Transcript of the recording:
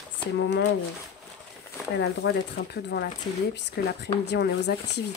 Ces moments où elle a le droit d'être un peu devant la télé, puisque l'après-midi, on est aux activités.